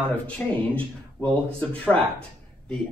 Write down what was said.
Of change, we'll subtract the